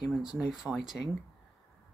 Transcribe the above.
Arguments, no fighting.